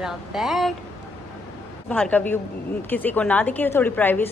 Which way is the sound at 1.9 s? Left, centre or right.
Centre.